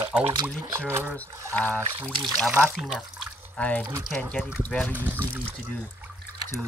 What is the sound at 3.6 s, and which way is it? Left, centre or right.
Speech, centre.